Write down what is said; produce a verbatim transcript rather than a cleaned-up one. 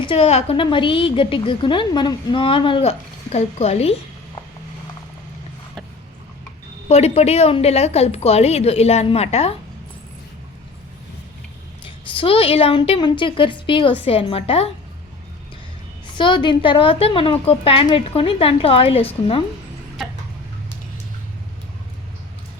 పలుచగా కాకుండా మరీ గట్టిగా కాకుండా మనం నార్మల్గా కలుపుకోవాలి. పొడి పొడిగా ఉండేలాగా కలుపుకోవాలి. ఇది ఇలా అన్నమాట. సో ఇలా ఉంటే మంచిగా క్రిస్పీగా వస్తాయి అన్నమాట. సో దీని తర్వాత మనం ఒక ప్యాన్ పెట్టుకొని దాంట్లో ఆయిల్ వేసుకుందాం.